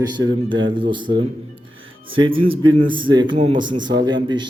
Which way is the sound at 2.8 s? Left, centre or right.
Centre.